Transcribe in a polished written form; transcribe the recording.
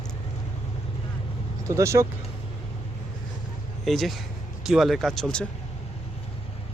তো দর্শক, এই যে কিওয়ালের কাজ চলছে।